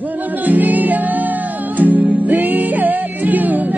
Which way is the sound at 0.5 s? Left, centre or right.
Right.